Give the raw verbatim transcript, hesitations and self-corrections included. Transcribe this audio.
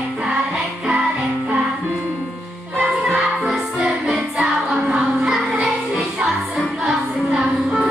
Lecker, lecker, lecker. Hm. Doch die Bratwürste mit Sauerkraut, tatsächlich Hotze, Klotze, Klapp.